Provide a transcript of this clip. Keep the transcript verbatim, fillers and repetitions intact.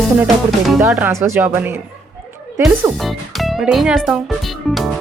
చేసుకునేటప్పుడు తెలీదా transfers job అని? తెలుసు, బట్ ఏం చేస్తాం.